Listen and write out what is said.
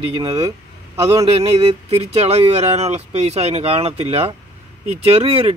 ഇരിക്കുന്നത്. അതുകൊണ്ട് തന്നെ ഇത് തിരിച്ചിളവി വരാനുള്ള സ്പേസ് അതിന് കാണത്തില്ല. ഈ ചെറിയൊരു